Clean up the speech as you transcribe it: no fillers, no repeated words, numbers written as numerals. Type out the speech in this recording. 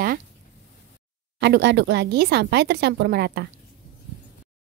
Aduk-aduk lagi sampai tercampur merata.